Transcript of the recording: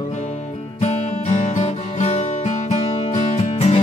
(no speech)